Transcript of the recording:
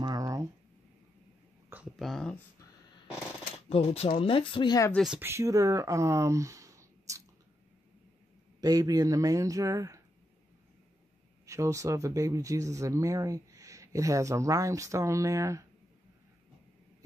Tomorrow. Clip-ons. Goldtone. Next we have this pewter baby in the manger. Joseph and baby Jesus and Mary. It has a rhinestone there.